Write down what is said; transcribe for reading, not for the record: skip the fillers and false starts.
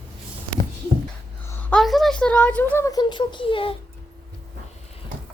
Arkadaşlar, ağacımıza bakın, çok iyi.